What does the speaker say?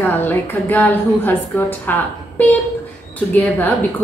Like a girl who has got her beep together, because